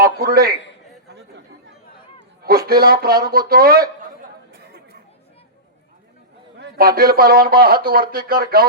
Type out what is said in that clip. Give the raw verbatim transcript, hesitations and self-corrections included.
आकुर्डे. कुस्तीला प्रारंभ होतोय. पाटील पहलवान बा, हात वरती कर गाव.